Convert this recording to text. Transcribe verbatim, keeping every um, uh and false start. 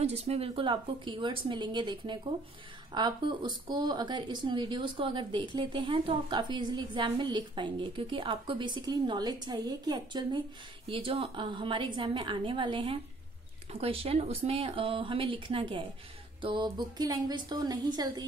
जिसमें बिल्कुल आपको कीवर्ड्स मिलेंगे देखने को। आप उसको अगर इस वीडियोस को अगर देख लेते हैं तो आप काफ़ी इजीली एग्जाम में लिख पाएंगे, क्योंकि आपको बेसिकली नॉलेज चाहिए कि एक्चुअल में ये जो हमारे एग्जाम में आने वाले हैं क्वेश्चन उसमें हमें लिखना क्या है। तो बुक की लैंग्वेज तो नहीं चलती।